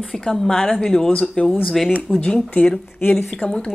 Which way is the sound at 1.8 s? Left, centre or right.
Centre.